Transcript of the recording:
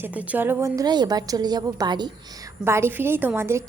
তো চলো বন্ধুরা, এবার চলে যাব বাড়ি। বাড়ি ফিরেই তোমাদের।